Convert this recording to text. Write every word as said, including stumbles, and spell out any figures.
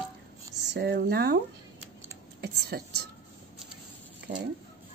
So now it's fit. Okay.